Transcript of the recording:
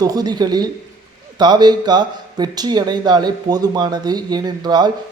தொகுதிகளில் தவெக வெற்றியடைந்தாலே போதுமானது. ஏனென்றால்.